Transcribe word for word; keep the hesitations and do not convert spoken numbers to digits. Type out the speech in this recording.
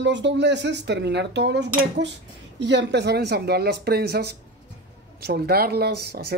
Los dobleces, terminar todos los huecos y ya empezar a ensamblar las prensas, soldarlas, hacer.